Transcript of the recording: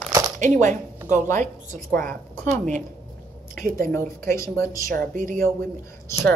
Anyway, go like, subscribe, comment, hit that notification button, share a video with me, share.